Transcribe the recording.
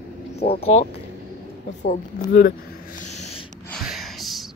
4 o'clock. 4.